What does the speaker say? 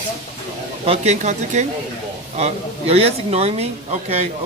Pug King, Content King? Are you guys ignoring me? Okay.